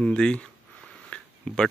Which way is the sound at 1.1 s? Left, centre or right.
Centre.